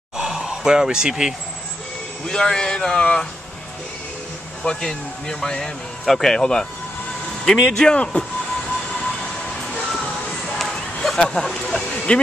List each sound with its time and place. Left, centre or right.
0.2 s speech: centre
2.2 s speech: centre
4.6 s speech: centre
7.7 s speech: centre
10.6 s a sound: centre